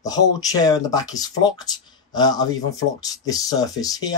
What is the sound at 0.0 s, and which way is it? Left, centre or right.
Speech, centre.